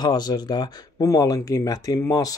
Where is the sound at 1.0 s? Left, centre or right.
Left.